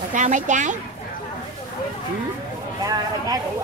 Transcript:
Sao mấy trái? Ừ? Ba trái.